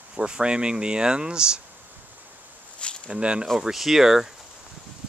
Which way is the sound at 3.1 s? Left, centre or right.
Centre.